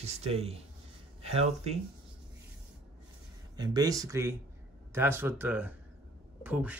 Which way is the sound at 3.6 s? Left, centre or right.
Centre.